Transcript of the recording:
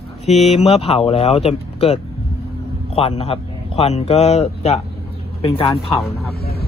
ที่เมื่อเผาแล้วจะเกิด ควันนะครับ ควันก็จะ เป็นการเผานะครับ